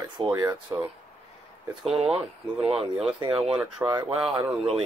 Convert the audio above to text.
Full yet, so it's going along, moving along. The only thing I want to try, well, I don't really